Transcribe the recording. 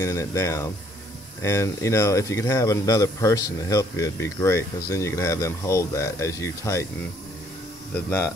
It down. And you know, if you could have another person to help you, it'd be great, because then you could have them hold that as you tighten the nut.